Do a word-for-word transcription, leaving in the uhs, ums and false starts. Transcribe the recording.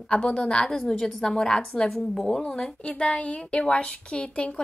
abandonadas no Dia dos Namorados, leva um bolo, né? E daí eu acho que tem